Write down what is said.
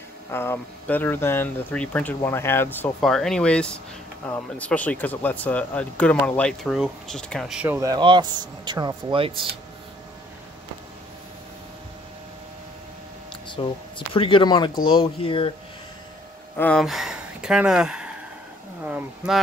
Better than the 3D printed one I had so far anyways, and especially because it lets a good amount of light through, just to kind of show that off. Turn off the lights. So it's a pretty good amount of glow here. Kind of not